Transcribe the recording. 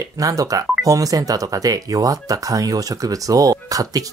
何度かホームセンターとかで弱った観葉植物を買ってき